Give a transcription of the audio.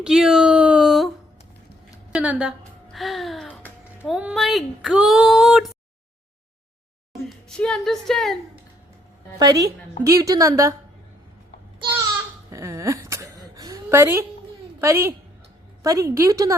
You. Nanda. Oh my God. She understand. Pari, give to Nanda. Pari, Pari, Pari, give to Nanda.